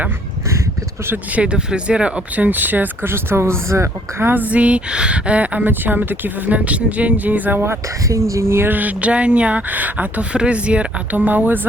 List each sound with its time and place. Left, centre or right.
1.3 s speech: right
3.1 s speech: right
4.3 s a woman's voice: right
7.6 s speech: right
8.7 s a woman's voice: right
10.3 s a woman's voice: right